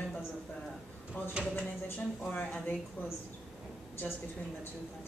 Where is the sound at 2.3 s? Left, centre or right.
Left.